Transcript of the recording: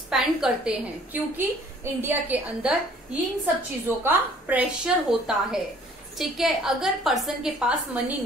Spend करते हैं, क्योंकि इंडिया के अंदर इन सब चीजों का प्रेशर होता है। ठीक है, अगर पर्सन के पास मनी।